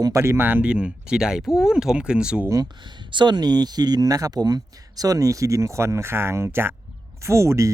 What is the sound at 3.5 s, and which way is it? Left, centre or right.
Speech, right.